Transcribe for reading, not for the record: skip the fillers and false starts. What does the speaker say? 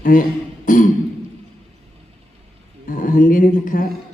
ಹಾಗೇನಿಲ್ಲಕ್ಕ.